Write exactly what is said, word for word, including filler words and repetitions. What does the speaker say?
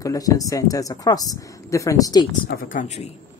Collection centers across different states of the country.